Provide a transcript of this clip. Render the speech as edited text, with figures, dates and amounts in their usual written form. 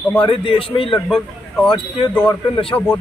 हमारे देश में ही लगभग आज के दौर पे नशा बहुत।